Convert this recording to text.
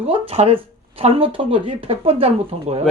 그건 잘못한 거지. 100번 잘못한 거야.